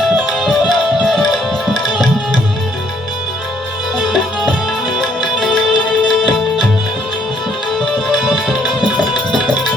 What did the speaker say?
(no speech)